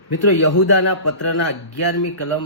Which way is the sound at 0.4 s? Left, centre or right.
Left.